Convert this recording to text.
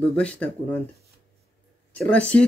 በሽታ እኮ ነው አንተ። ጭራሽ ሴት።